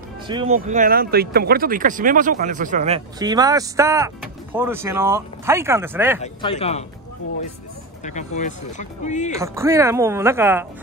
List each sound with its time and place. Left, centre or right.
0.3 s speech: centre
6.2 s speech: centre
8.0 s speech: centre
9.3 s speech: centre